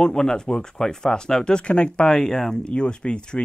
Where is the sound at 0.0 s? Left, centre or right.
Centre.